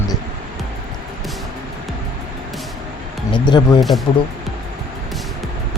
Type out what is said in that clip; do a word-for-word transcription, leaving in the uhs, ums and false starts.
నిద్రపోయేటప్పుడు.